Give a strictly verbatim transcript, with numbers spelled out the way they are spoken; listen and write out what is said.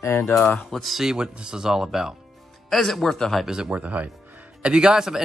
And uh, let's see what this is all about. Is it worth the hype? Is it worth the hype? If you guys have